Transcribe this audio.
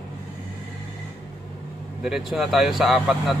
Diretso na tayo sa apat na.